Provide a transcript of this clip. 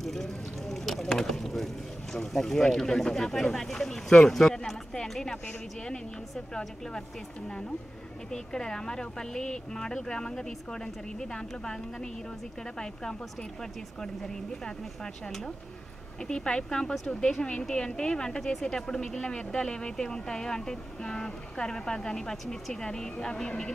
చలో. సార్ నమస్తే అండి, నా పేరు విజయ. నేను యూనిసెఫ్ ప్రాజెక్ట్లో వర్క్ చేస్తున్నాను. అయితే ఇక్కడ రామారావుపల్లి మోడల్ గ్రామంగా తీసుకోవడం జరిగింది. దాంట్లో భాగంగానే ఈరోజు ఇక్కడ పైప్ కాంపోస్ట్ ఏర్పాటు చేసుకోవడం జరిగింది ప్రాథమిక పాఠశాలలో. అయితే ఈ పైప్ కాంపోస్ట్ ఉద్దేశం ఏంటి అంటే, వంట చేసేటప్పుడు మిగిలిన వ్యర్థాలు ఏవైతే ఉంటాయో, అంటే కరివేపాకు కానీ పచ్చిమిర్చి కానీ అవి మిగిలిన.